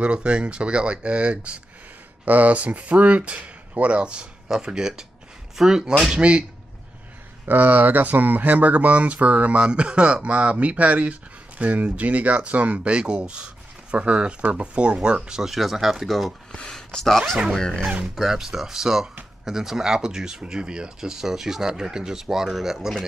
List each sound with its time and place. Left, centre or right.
0.0 s speech: right
2.2 s speech: right
7.4 s speech: right; by 15.5 s centre
15.5 s speech: centre
18.0 s speech: centre